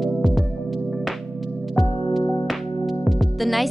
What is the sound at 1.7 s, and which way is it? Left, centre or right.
Music, centre.